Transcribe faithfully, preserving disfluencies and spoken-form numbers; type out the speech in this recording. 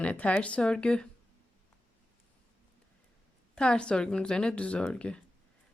Ters örgü. Ters örgümün üzerine düz örgü.